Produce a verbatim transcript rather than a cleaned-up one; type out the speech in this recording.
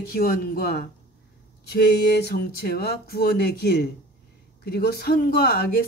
기원과 죄의 정체와 구원의 길, 그리고 선과 악의.